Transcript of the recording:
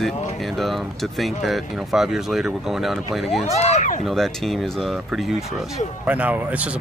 And to think that, 5 years later we're going down and playing against, that team is pretty huge for us. Right now, it's just a